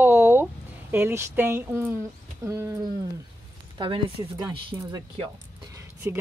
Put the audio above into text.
Ou eles têm um, tá vendo esses ganchinhos aqui, ó? Esse